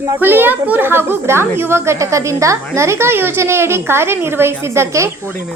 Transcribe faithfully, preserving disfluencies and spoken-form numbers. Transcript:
ಹುಲಿಯಾಪುರ್ ಹಾಗೂ ಗ್ರಾಮ ಯುವ ಘಟಕದಿಂದ ನರೇಗಾ ಯೋಜನೆಯಡಿ ಕಾರ್ಯನಿರ್ವಹಿಸಿದ್ದಕ್ಕೆ.